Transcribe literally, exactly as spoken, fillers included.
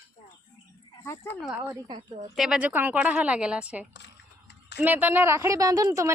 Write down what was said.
હા, ચાલો, ઓરી ખાતો. તે બાજુ કંકોડા હો લાગેલા છે. મેં તને રાખડી બાંધું ને તું.